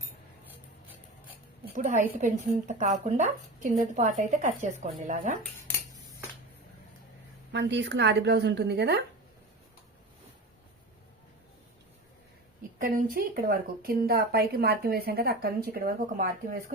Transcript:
ఇప్పుడు హైట్ పెంచినంత కాకుండా కింద పార్ట్ అయితే కట్ చేసుకోండి. ఇలాగా మనం తీసుకున్న ఆది బ్లౌజ్ ఉంటుంది కదా, ఇక్కడ నుంచి ఇక్కడ వరకు కింద పైకి మార్కింగ్ వేసాం కదా, అక్కడ నుంచి ఇక్కడ వరకు ఒక మార్కింగ్ వేసుకుని.